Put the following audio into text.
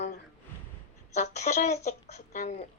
저 트롤즈 구간.